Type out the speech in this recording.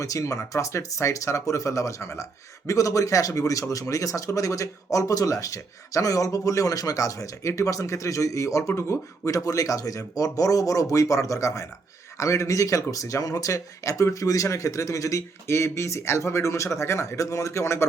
চিনবা না, trusted site ছাড়া পড়ে ফেললে আবার ঝামেলা। বিগত পরীক্ষায় আসা বিপরীত শব্দসমূহ লিখে সার্চ করবা, দেখবো যে অল্প চলে আসছে। জানো, এই অল্প পড়লে অনেক সময় কাজ হয়ে যায়। 80% ক্ষেত্রে এই অল্পটুকু ওইটা পড়লেই কাজ হয়ে যায়, বড় বড় বই পড়ার দরকার হয় না। আমি এটা নিজে খেয়াল করছি। যেমন হচ্ছে অ্যাপ্রোপ্রিয়েট প্রিপোজিশনের ক্ষেত্রে তুমি যদি ABC alphabet অনুসারে থাকে না, এটা তোমাদেরকে অনেকবার।